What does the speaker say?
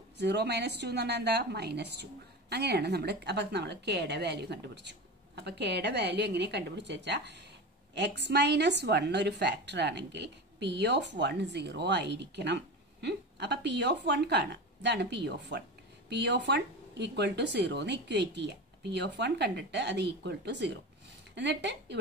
Zero minus two എന്ന് പറഞ്ഞാൽ എന്താ? Minus two. അങ്ങനെയാണ് നമ്മൾ, അപ്പം നമ്മൾ കെയുടെ വാല്യൂ കണ്ടുപിടിച്ചു. അപ്പോൾ കെയുടെ വാല്യൂ എങ്ങനെ കണ്ടുപിടിച്ചു വെച്ചാൽ, X minus one ഒരു ഫാക്ടർ ആണെങ്കിൽ P of one zero ആയിരിക്കണം. അപ്പൊ P of one കാണാം. ഇതാണ് P of one. P of one equal to zero എന്ന് ഇക്വേറ്റ് ചെയ്യുക. P of one കണ്ടിട്ട് അത് equal to zero. എന്നിട്ട്.